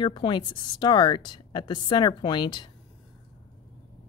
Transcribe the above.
Your points start at the center point.